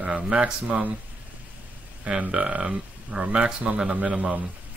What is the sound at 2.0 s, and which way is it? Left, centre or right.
Speech, centre.